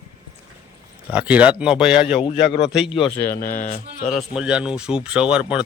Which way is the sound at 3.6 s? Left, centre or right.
Left.